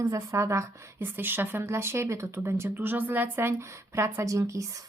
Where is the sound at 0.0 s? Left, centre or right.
Right.